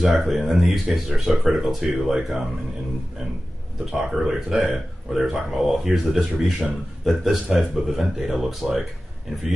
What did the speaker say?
Exactly, and then the use cases are so critical too. Like in the talk earlier today, where they were talking about, well, here's the distribution that this type of event data looks like, and if you're